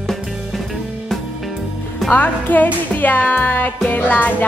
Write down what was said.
Oke, ini dia Kela.